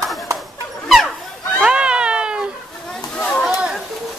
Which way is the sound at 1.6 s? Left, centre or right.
Centre.